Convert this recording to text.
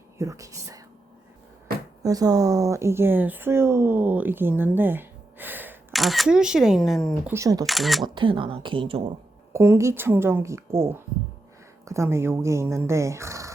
이렇게 있어요. 그래서 이게 수유 이게 있는데, 아, 수유실에 있는 쿠션이 더 좋은 것 같아, 나는 개인적으로. 공기청정기 있고 그 다음에 요게 있는데.